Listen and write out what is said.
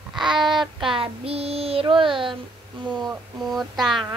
Al-Kabirul.